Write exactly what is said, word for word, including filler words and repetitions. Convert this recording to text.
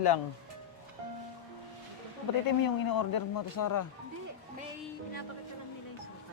Lang. Ba't itim yung ino-order mo, Ate Sara? Hindi, may pinapakita lang nila yung suka.